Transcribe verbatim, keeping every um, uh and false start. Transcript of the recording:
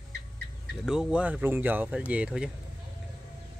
Đúa quá rung giò phải về thôi chứ.